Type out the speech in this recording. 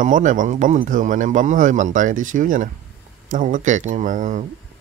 Mode này vẫn bấm bình thường mà anh em bấm hơi mạnh tay tí xíu nha nè. Nó không có kẹt nhưng mà.